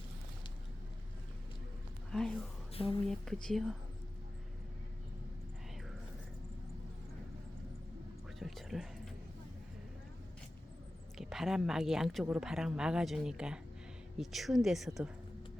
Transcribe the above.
아유, 너무 예쁘지요? 아유, 구절초를 이렇게 바람막이 양쪽으로 바람 막아주니까 이 추운 데서도.